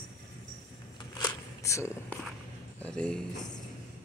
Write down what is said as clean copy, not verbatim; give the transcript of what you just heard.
Two of these.